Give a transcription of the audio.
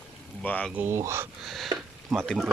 Bago matimpla.